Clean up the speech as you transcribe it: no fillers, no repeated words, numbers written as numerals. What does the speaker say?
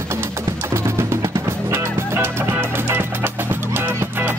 (no speech)